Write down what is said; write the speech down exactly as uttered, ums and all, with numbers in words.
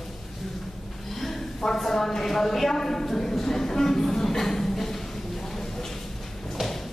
Forza donne che vado via.